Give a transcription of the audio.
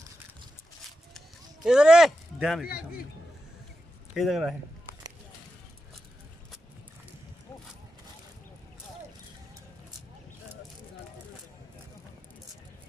ধ্যান একটু সামনে। এই জায়গায় রাখেন।